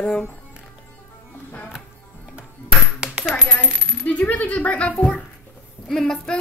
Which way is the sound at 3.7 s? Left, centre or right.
Centre.